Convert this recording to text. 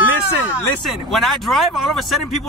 Listen, listen. When I drive, all of a sudden people